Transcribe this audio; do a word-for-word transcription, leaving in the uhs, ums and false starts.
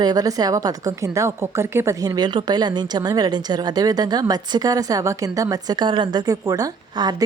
డ్రైవర్ల సేవ పథకం కింద ఒక్కొక్కరికి పదిహేను వేల రూపాయలు అందించామని వెల్లడించారు. అదేవిధంగా మత్స్యకార సేవ కింద మత్స్యకారులందరికీ కూడా ఆర్థిక.